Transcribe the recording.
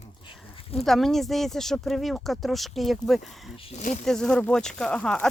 Ну так, мені здається, що прививка трошки якби від з горбочка. Ага. А